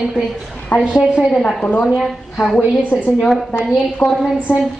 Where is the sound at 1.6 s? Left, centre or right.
Centre.